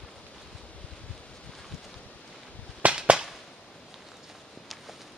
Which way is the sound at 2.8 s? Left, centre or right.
Right.